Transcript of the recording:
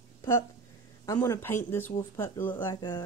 Pup. I'm going to paint this wolf pup to look like a